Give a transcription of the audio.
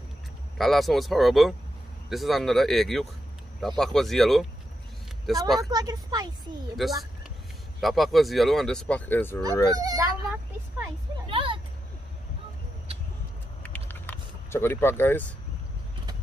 That last one was horrible. This is another egg yolk. That pack was yellow. This pack look like it's spicy. That pack was yellow and this pack is red. That must be spicy. Check out the pack, guys.